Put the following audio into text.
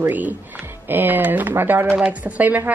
And my daughter likes the Flamin' Hot.